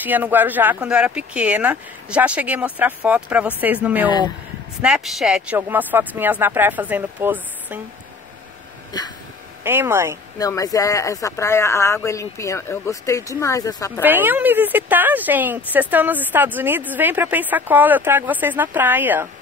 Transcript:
Ia no Guarujá quando eu era pequena. Já cheguei a mostrar foto pra vocês no meu Snapchat, algumas fotos minhas na praia fazendo pose assim. Hein, mãe? Não, mas essa praia, a água é limpinha. Eu gostei demais dessa praia. Venham me visitar, gente. Vocês estão nos Estados Unidos, vem pra Pensacola, eu trago vocês na praia.